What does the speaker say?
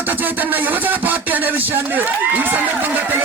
చైతన్య యువజన పార్టీ అనే విషయాన్ని ఈ సందర్భంగా.